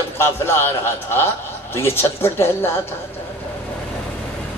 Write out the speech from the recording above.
काफिला आ रहा था तो ये छत पर टहल रहा था।